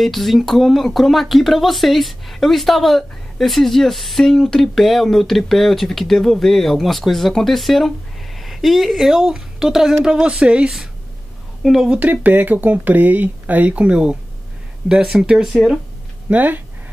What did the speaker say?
Em chroma key para vocês. Eu estava esses dias sem um tripé, o meu tripé eu tive que devolver, algumas coisas aconteceram. E eu tô trazendo para vocês um novo tripé que eu comprei aí com meu 13º, né?